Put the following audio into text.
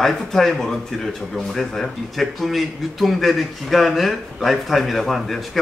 Lifetime warranty를 적용을 해서요. 이 제품이 유통되는 기간을 lifetime이라고 하는데요. 쉽게